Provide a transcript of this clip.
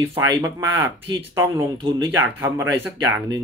ไฟมากๆที่จะต้องลงทุนหรืออยากทำอะไรสักอย่างหนึ่ง